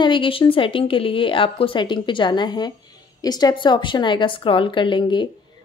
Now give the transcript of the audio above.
Navigation setting के लिए आपको सेटिंग पे जाना है। इस टाइप से ऑप्शन आएगा, स्क्रॉल कर लेंगे।